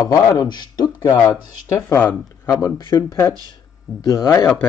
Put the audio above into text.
Pavard und Stuttgart. Stefan, haben wir einen schönen Patch? Dreier-Patch.